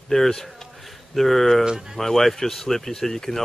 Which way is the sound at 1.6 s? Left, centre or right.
Centre.